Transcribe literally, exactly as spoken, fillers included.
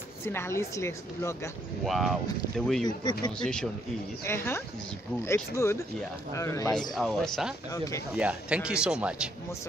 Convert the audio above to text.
Sinhalese blogger. Wow, the way your pronunciation is Uh-huh. is good. It's good. Yeah, All right. like ours, huh? Okay. Yeah, thank you so much. Most.